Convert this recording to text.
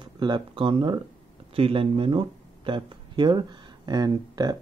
Left corner three line menu, tap here and tap.